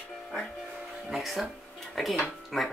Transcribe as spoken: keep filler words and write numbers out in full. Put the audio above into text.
Alright, next up, again, you might